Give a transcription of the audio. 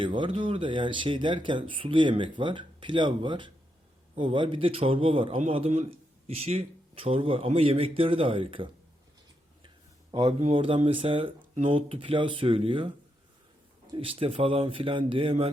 Vardı orada. Yani şey derken sulu yemek var, pilav var, o var, bir de çorba var. Ama adamın işi çorba ama yemekleri de harika. Abim oradan mesela nohutlu pilav söylüyor. İşte falan filan diyor. Hemen.